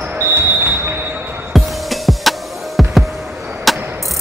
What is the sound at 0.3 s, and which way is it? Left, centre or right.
Music, right.